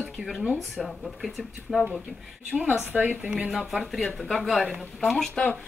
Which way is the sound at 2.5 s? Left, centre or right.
Right.